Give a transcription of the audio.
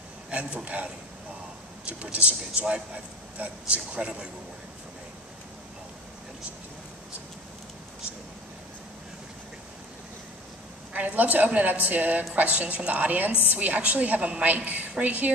And for Patty to participate. So that's incredibly rewarding for me. Anderson, do you have anything to say? All right, I'd love to open it up to questions from the audience. We actually have a mic right here.